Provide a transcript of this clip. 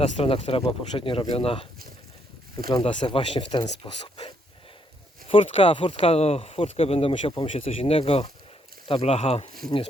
Ta strona, która była poprzednio robiona, wygląda se właśnie w ten sposób. Furtka, no furtkę będę musiał pomyśleć coś innego. Ta blacha nie.